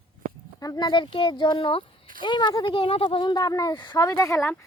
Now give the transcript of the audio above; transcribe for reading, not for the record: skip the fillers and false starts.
আপনাদেরকে জন্য এই মাথা থেকে এই মাথা পর্যন্ত আপনার সবই দেখালাম।